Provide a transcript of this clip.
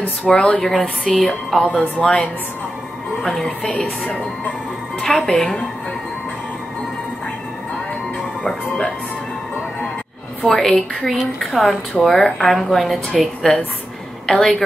And swirl, you're gonna see all those lines on your face, so tapping works the best. For a cream contour, I'm going to take this LA.